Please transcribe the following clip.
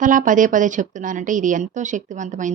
పదే పదే చెప్తున్నానంటే ఇది ఎంతో శక్తివంతమైన.